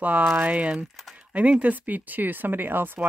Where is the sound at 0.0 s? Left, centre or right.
Right.